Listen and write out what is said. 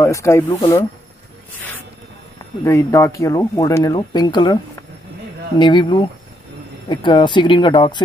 Sky blue colour, dark yellow, golden yellow, pink colour, navy blue, एक सी green का dark.